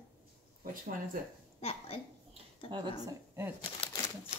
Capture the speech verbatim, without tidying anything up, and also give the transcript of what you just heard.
Which one is it? That one. That looks like it. It's